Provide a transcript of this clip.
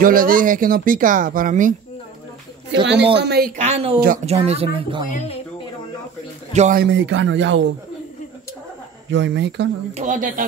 Yo le dije, es que no pica para mí. No, no pica. Si yo como mexicano. Yo no soy mexicano. Duele, pero no pica. Yo soy mexicano, ya vos. Yo soy mexicano.